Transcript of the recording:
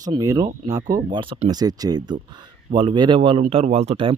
మీరు నాకు WhatsApp message చేయొద్దు. వాళ్ళు వేరే వాళ్ళు ఉంటారు, వాళ్ళతో టైం.